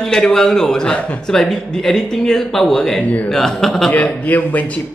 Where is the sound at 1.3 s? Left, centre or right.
Centre.